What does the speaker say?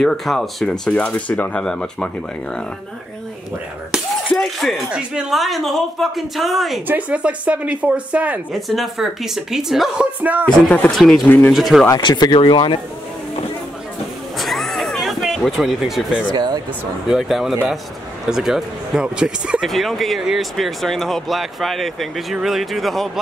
You're a college student, so you obviously don't have that much money laying around. Yeah, not really. Whatever. Jason! She's been lying the whole fucking time! Jason, that's like 74 cents! It's enough for a piece of pizza. No, it's not! Isn't that the Teenage Mutant Ninja Turtle action figure you wanted? Excuse me. Which one do you think's your favorite? I like this one. You like that one the best? Is it good? No, Jason. If you don't get your ears pierced during the whole Black Friday thing, did you really do the whole Black